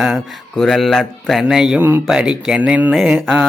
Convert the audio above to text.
குரல் அத்தனையும் படிக்க நின்று.